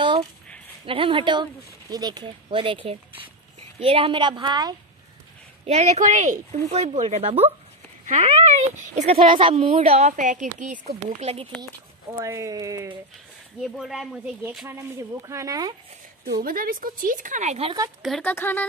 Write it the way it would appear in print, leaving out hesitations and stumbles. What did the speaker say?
Madam हटो, ये देखे वो देखे, ये रहा मेरा भाई। इधर देखो रे, तुमको ही बोल रहे बाबू। हाय। इसका थोड़ा सा मूड ऑफ है क्योंकि इसको भूख लगी थी और ये बोल रहा है मुझे ये खाना, मुझे वो खाना है। तो मतलब इसको चीज खाना है, घर का खाना।